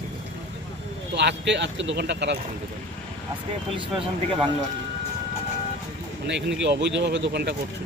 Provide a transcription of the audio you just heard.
তো আজকে আজকে দোকানটা কারা ভাঙতে পারে? আজকে পুলিশ প্রশাসন থেকে ভাঙলো আর কি। মানে এখানে কি অবৈধভাবে দোকানটা করছে?